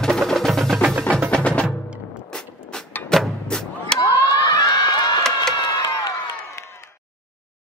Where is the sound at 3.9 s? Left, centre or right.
Centre.